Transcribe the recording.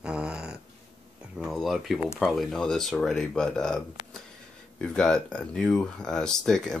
I don't know, a lot of people probably know this already, but we've got a new stick.